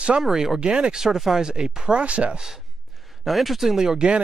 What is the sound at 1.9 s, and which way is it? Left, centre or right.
Speech, right.